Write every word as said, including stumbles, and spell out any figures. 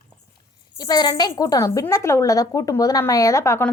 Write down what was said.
இப்போ இது ரெண்டையும் கூட்டணும். பின்னத்தில் உள்ளதை கூட்டும்போது நம்ம எதை பார்க்கணும்?